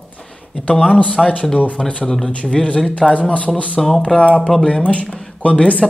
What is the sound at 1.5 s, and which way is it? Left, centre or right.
Speech, left.